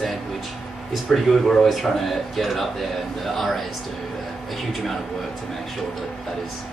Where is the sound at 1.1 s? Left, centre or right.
Centre.